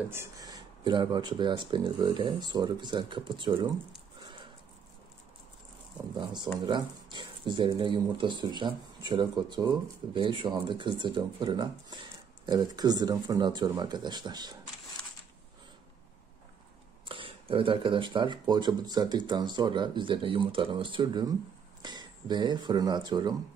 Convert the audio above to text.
Evet, birer parça beyaz peynir böyle. Sonra güzel kapatıyorum. Ondan sonra üzerine yumurta süreceğim. Çörek otu ve şu anda kızdırdığım fırına. Evet, kızdırdığım fırına atıyorum arkadaşlar. Evet arkadaşlar, poğaçamı düzelttikten sonra üzerine yumurtalarımı sürdüm ve fırına atıyorum.